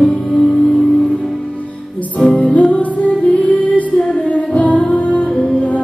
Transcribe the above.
El cielo se viste de gala.